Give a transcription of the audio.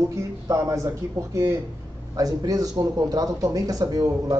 está mais aqui porque as empresas, quando contratam, também querem saber o lado.